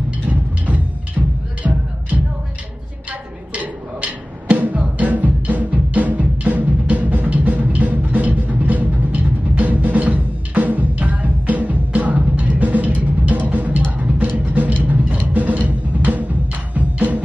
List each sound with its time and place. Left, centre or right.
0.3 s music: right
3.1 s music: right